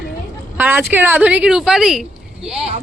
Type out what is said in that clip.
আর আজকের রাধুনি কি রূপাদি?